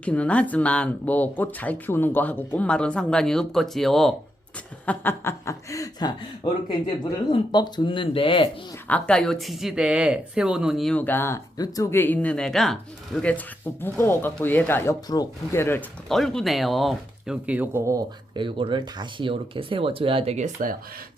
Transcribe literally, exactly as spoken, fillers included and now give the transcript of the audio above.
기는 하지만 뭐 꽃 잘 키우는 거하고 꽃말은 상관이 없겠지요. 자, 이렇게 이제 물을 흠뻑 줬는데 아까 요 지지대 세워놓은 이유가 요쪽에 있는 애가 요게 자꾸 무거워갖고 얘가 옆으로 고개를 자꾸 떨구네요. 여기 요거 요거를 다시 요렇게 세워줘야 되겠어요.